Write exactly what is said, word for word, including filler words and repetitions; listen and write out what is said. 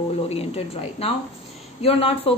Goal oriented right now. You're not focused.